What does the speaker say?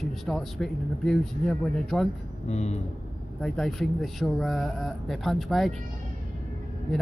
And start spitting and abusing you when they're drunk. They think that you're their punch bag.